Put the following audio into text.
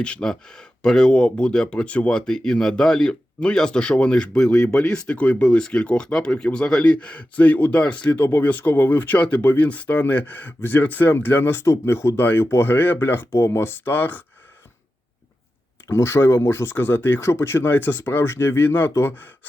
ПРО буде працювати і надалі. Ну, ясно, що вони ж били і балістикою, били з кількох напрямків. Взагалі, цей удар слід обов'язково вивчати, бо він стане взірцем для наступних ударів по греблях, по мостах. Ну, що я вам можу сказати? Якщо починається справжня війна, то